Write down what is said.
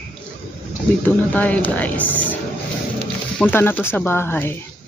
Dito na tayo, guys. Punta na to sa bahay.